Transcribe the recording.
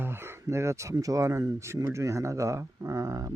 내가 참 좋아하는 식물 중에 하나가.